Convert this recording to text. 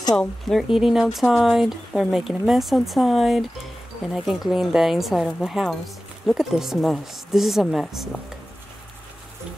So they're eating outside, they're making a mess outside, and I can clean the inside of the house. Look at this mess. This is a mess, look.